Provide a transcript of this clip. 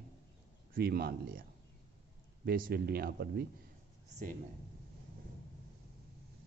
We मान लिया। Base value यहाँ पर भी सेम है।